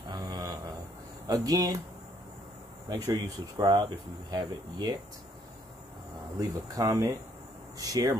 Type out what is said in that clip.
Again, make sure you subscribe if you haven't yet. Leave a comment. Share.